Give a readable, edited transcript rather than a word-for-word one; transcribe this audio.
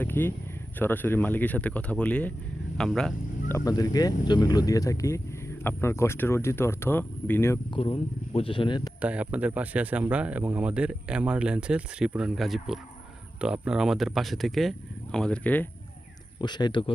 থাকি। সরাসরি মালিকের সাথে কথা বলিয়ে আমরা আপনাদেরকে জমিগুলো দিয়ে থাকি। আপনার কষ্টের অর্জিত অর্থ বিনিয়োগ করুন বুঝে শুনে। তাই আপনাদের পাশে আছে আমরা এবং আমাদের MR land sales, Sreepur Gazipur. তো আপনারা আমাদের পাশে থেকে আমাদেরকে উৎসাহিত করুন।